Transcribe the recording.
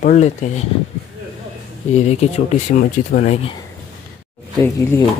पढ़ लेते हैं। ये देखिए छोटी सी मस्जिद बनाई है के लिए।